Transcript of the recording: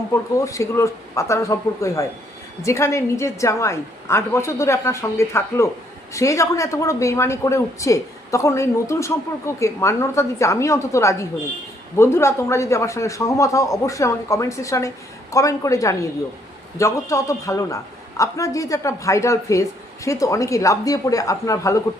সম্পর্ক সেগুলো পাতানো সম্পর্কই হয়। যেখানে নিজের জামাই 8 বছর ধরে আপনার সঙ্গে থাকলো, সে যখন এত বড় বেইমানি করে উঠছে, তখন এই নতুন সম্পর্ককে মান্যতা দিতে আমি অন্তত রাজি হইনি। বন্ধুরা, তোমরা যদি আমার সঙ্গে সহমত হও, অবশ্যই আমাকে কমেন্ট সেকশানে কমেন্ট করে জানিয়ে দিও। জগৎটা অত ভালো না। আপনার যেহেতু একটা ভাইরাল ফেস, সেহেতু অনেকেই লাভ দিয়ে পড়ে আপনার ভালো করতে।